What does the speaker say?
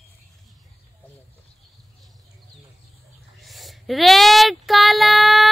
Red color.